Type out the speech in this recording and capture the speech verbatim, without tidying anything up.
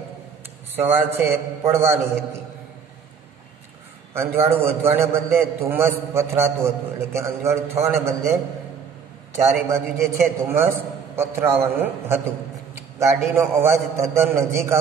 સવાર છે એ પડવાની હતી. અંજવાળું વધવાને બદલે ધુમ્મસ પથરાતું હતું, એટલે કે અંજવાળું થવાને બદલે ચારે બાજુ જે છે ધુમ્મસ પથરાવાનું હતું. ગાડીનો અવાજ તદ્દન નજીક.